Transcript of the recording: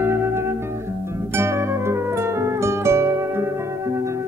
(no speech)